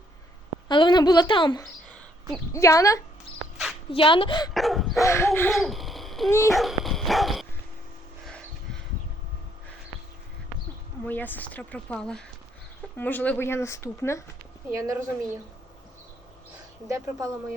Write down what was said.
Але вона була там. Яна? Яна? Ні. Моя сестра пропала. Можливо, я наступна? Я не розумію. Де пропала моя